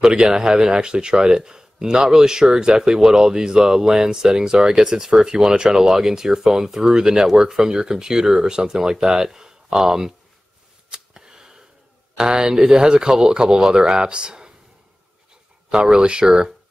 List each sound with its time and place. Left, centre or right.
0.2 s speech: centre
10.9 s a sound: centre
12.2 s speech: right
15.7 s speech: right